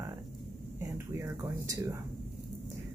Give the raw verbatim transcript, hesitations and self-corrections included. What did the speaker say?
Uh, and we are going to